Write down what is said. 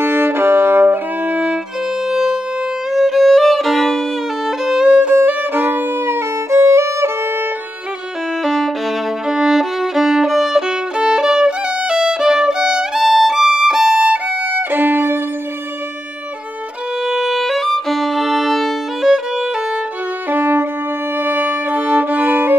(no speech)